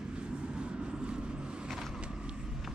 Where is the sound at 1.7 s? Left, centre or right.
Centre.